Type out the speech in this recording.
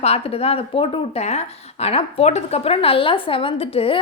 பார்த்துட்டு தான் அதை போட்டு விட்டேன். ஆனால் போட்டதுக்கப்புறம் நல்லா செவந்துட்டு.